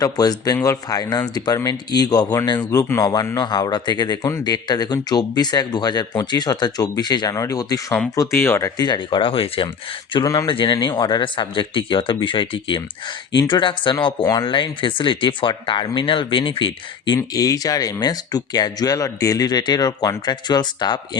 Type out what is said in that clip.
Of West Bengal Finance Department, e Governance Group, Nabanna, Howrah থেকে। দেখুন, ডেটটা দেখুন, 24/1/2025, অর্থাৎ 24শে জানুয়ারি। অতি সম্প্রতি এই অর্ডারটি জারি করা হয়েছে। চলুন আমরা জেনে নিই অর্ডারের সাবজেক্টটি কী, অর্থাৎ বিষয়টি কী। Introduction of online facility for terminal benefit in HRMS to casual or daily rated or contractual staff.